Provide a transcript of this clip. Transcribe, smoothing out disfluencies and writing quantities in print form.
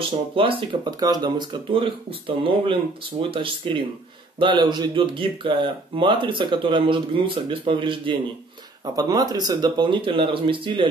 Пластика, под каждым из которых установлен свой тачскрин. Далее уже идет гибкая матрица, которая может гнуться без повреждений. А под матрицей дополнительно разместили